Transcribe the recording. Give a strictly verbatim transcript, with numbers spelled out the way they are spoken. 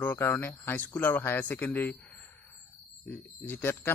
কাৰণে হাইস্কুল আৰু higher secondary যি টেট।